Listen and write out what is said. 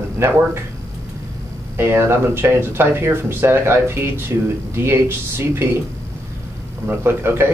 Network, and I'm going to change the type here from static IP to DHCP. I'm going to click OK.